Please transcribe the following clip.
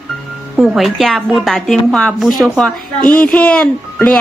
不回家，不打电话，不说话，一天。